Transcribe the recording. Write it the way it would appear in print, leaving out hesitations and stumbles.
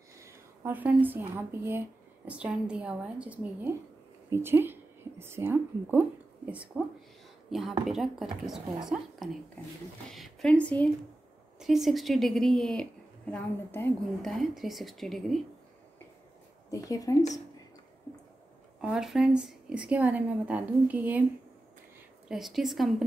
और फ्रेंड्स यहाँ पे ये स्टैंड दिया हुआ है जिसमें ये पीछे इससे आप हमको इसको यहाँ पे रख करके इसको ऐसा कनेक्ट करना है। फ्रेंड्स ये 360 डिग्री ये राउंड होता है, घूमता है 360 डिग्री। देखिए फ्रेंड्स। और फ्रेंड्स इसके बारे में बता दूं कि ये प्रेस्टीज कंपनी।